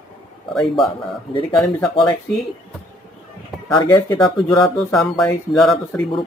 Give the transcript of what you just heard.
Raiba. Nah, jadi kalian bisa koleksi. Harganya sekitar 700 sampai 900 ribu.